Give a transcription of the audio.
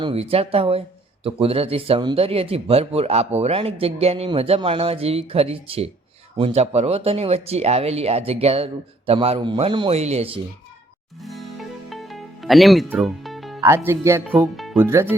વિચારતા હોય તો કુદરતી સૌંદર્યથી ભરપૂર આ પૌરાણિક જગ્યાની મજા માણવા જેવી ખરી જ છે. ઊંચા પર્વતોની વચ્ચે આવેલી આ જગ્યા તમારું મન મોહી લે છે. અને મિત્રો, આ જગ્યા ખૂબ કુદરતી.